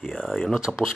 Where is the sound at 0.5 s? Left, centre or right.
Centre.